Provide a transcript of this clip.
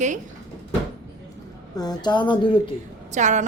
4 আনা 2 রতি। 4 আনা।